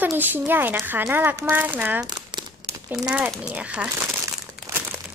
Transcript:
ตัวนี้ชิ้นใหญ่นะคะ น่ารักมากนะ เป็นหน้าแบบนี้นะคะ